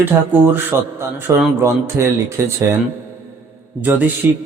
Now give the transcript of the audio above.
ঠাকুর সত্যানুসরণ গ্রন্থে লিখেছেন, যদি